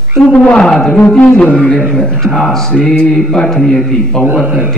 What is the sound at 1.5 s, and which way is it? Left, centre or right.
Speech, left.